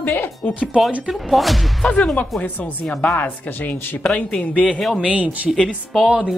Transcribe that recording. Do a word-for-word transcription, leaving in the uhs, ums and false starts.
O que pode e o que não pode. Fazendo uma correçãozinha básica, gente, para entender realmente, eles podem.